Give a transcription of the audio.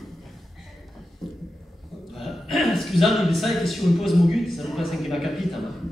Excusatz-mi, bessai que siáu un pauc esmogut, sabi pas cen que m'acapita, ma